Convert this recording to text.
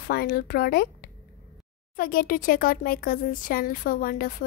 Final product. Don't forget to check out my cousin's channel for wonderful.